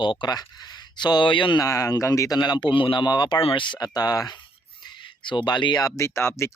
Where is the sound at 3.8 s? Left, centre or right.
Left.